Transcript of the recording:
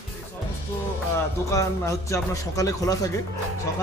সমস্ত দোকান হচ্ছে আপনার সকালে খোলা থাকে। সকাল।